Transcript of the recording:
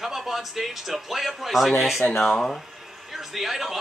Come up on stage to play a pricing game. Honest and all. Here's the item.